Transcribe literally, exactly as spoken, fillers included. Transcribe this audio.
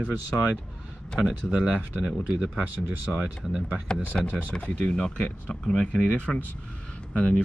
Driver's side, turn it to the left and it will do the passenger side, and then back in the center. So if you do knock it, it's not gonna make any difference. And then you've